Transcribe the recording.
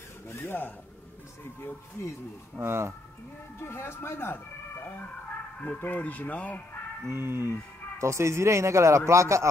Gambiarra. Isso aqui eu que fiz mesmo. Ah. E de resto, mais nada. Tá? Motor original. Então vocês viram aí, né, galera? A